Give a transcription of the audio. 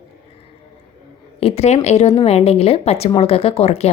ഇത്രയും എരിവൊന്നും വേണ്ടെങ്കിൽ പച്ചമുളകൊക്കെ കുറയ്ക്കുക.